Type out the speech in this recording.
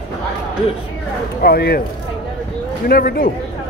This. Oh, yeah. You never do.